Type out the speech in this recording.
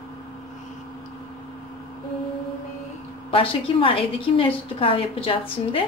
Başka kim var? Evde kimlere sütlü kahve yapacağız şimdi?